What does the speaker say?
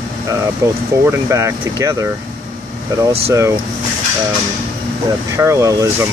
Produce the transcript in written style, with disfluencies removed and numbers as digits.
both forward and back together, but also the parallelism.